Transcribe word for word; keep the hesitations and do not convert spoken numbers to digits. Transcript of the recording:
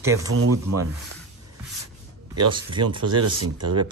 Isto é veludo, mano. Eles deviam de fazer assim, estás a ver?